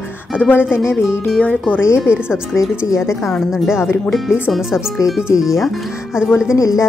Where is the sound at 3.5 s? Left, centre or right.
Centre.